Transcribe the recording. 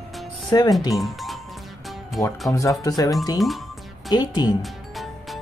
17. What comes after 17? 18.